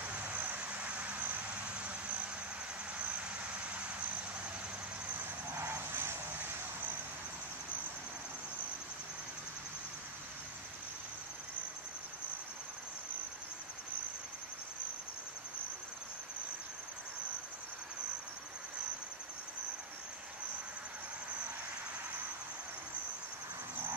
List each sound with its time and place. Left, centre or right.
0.2 s vehicle: right
5.5 s vehicle: right